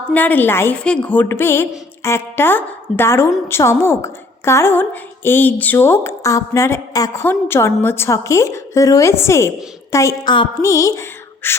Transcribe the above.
আপনার লাইফে ঘটবে একটা দারুণ চমক, কারণ এই যোগ আপনার এখন জন্মছকে রয়েছে। তাই আপনি।